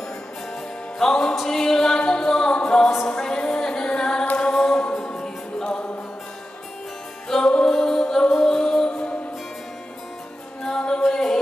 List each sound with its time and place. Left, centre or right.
0.5 s music: centre
3.2 s singing: centre
4.4 s music: centre
7.2 s music: centre
10.6 s music: centre